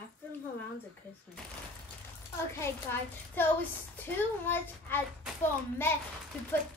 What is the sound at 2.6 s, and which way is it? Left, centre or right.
A child's voice, centre.